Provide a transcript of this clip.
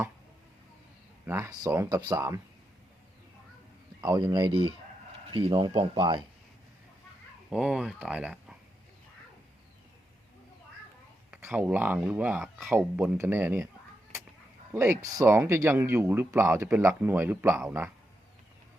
นะ2กับ3เอายังไงดี พี่น้องป้องปาย โอ้ย ตายแล้ว เข้าล่างหรือว่าเข้าบนกันแน่เนี่ย เลข2จะยังอยู่หรือเปล่าจะเป็นหลักหน่วยหรือเปล่านะ